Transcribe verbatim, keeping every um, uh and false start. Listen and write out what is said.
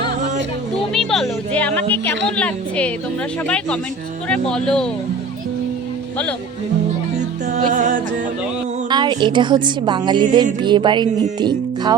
তুমি বলো যে আমাকে কেমন লাগছে, তোমরা সবাই কমেন্ট করে বলো, বলো। আর এটা হচ্ছে বাঙালিদের বিয়ে বাড়ির নীতি, খাওয়া।